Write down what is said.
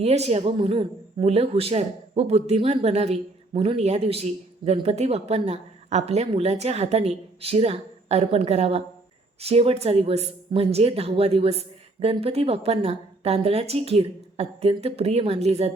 यश यावं म्हणून मुलं हुशार व बुद्धिमान बनावे म्हणून या दिवशी गणपती बाप्पांना आपल्या मुलाच्या हाताने शिरा अर्पण करावा. शेवटचा दिवस म्हणजे 10वा दिवस. गणपती बाप्पांना तांदळाची खीर अत्यंत प्रिय मानली जाते.